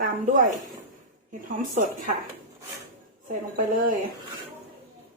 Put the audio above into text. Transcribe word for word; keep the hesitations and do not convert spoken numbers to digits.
ตามด้วย เห็ดหอมสดค่ะ ใส่ลงไปเลย